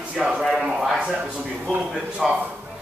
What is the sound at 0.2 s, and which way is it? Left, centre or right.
Speech, centre.